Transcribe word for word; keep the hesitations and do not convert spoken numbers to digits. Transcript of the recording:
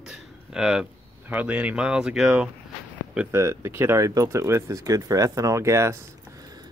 Uh, hardly any miles ago. With the, the kit I already built it with is good for ethanol gas.